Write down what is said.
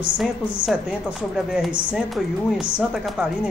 170 sobre a BR-101 em Santa Catarina.